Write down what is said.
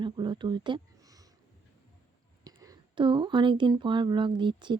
তুলতে। তো অনেক দিন পর ব্লগ দিচ্ছি।